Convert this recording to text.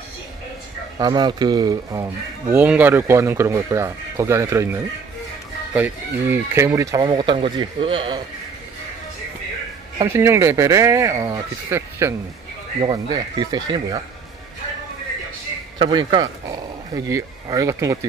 아마 모험가를 구하는 그런 걸 거야. 거기 안에 들어있는. 그러니까 이 괴물이 잡아먹었다는 거지. 36레벨에 dissection 이라고 하는데, dissection이 뭐야? 자, 보니까 여기 알 같은 것도.